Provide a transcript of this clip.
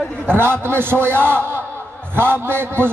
रात में सोया, ख्वाब में एक।